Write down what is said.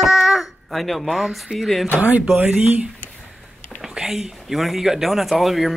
I know, Mom's feeding. Hi, buddy. Okay, you got donuts all over your